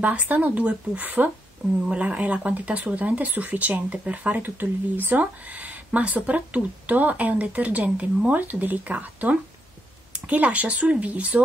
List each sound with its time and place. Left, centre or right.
0.0 s speech: right